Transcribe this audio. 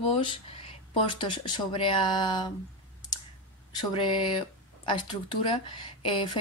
Postos sobre a estructura.